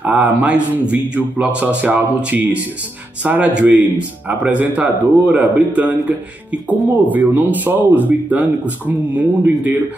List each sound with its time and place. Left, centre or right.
0.0 s speech: right